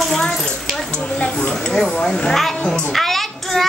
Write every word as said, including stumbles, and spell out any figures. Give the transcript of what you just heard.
What, what do you like to do? I, I like to